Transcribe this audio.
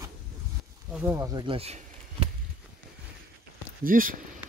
No zobacz, jak leci. Widzisz?